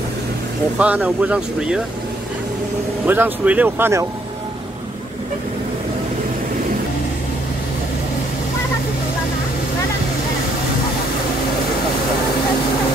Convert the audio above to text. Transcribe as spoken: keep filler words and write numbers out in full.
अखा हानायाव मोजांसो नुयो, मोजांसो नुयोलै अखा हानायाव।